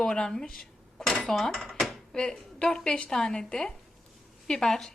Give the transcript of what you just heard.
Doğranmış kuru soğan ve 4-5 tane de biber.